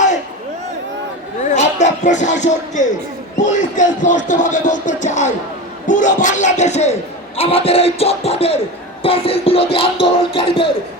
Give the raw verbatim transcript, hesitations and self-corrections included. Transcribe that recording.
আমরা প্রশাসনকে, পুলিশকে স্পষ্টভাবে বলতে চাই, পুরো বাংলাদেশে আমাদের এই যোদ্ধাদের, ফ্যাসিস্ট বিরোধী আন্দোলনকারীদের।